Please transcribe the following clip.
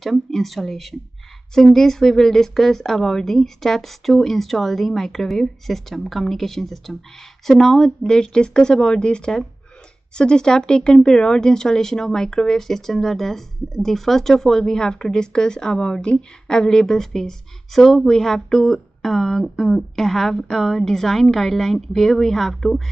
Installation. So in this we will discuss about the steps to install the microwave system, communication system. So now let's discuss about these steps. So the step taken prior to the installation of microwave systems are thus. The first of all, we have to discuss about the available space. So we have to have a design guideline where we have to